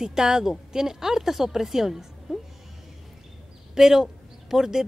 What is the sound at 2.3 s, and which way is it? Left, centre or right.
Music, centre.